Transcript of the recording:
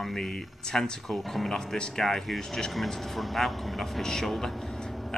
On the tentacle coming off this guy who's just coming to the front now, coming off his shoulder.